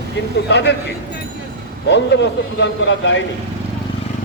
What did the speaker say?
কিন্তু তাদেরকে বন্দোবস্ত প্রদান করা যায়নি।